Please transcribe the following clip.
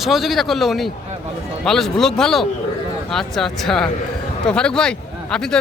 সহযোগিতা করলো উনি, ভালো লোক ভালো। আচ্ছা আচ্ছা, তো ফারুক ভাই আপনি তো।